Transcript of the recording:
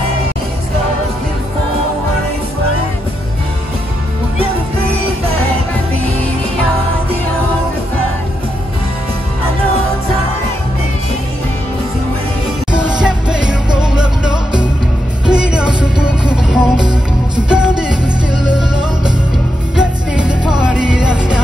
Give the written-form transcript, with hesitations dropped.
Champagne roll up north, clean out your broken home, surrounded but still alone. Let's name the party that's now.